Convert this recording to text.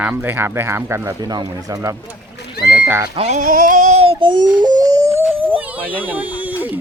ามได้หาบได้หามกันแหละพี่น้องมื้อนี้สำหรับบรรยากาศโอ้ปู ไปยังยัง